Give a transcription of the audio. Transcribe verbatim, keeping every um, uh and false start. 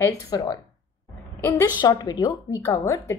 Health for all. In this short video, we covered the